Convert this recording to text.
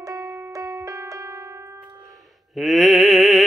E.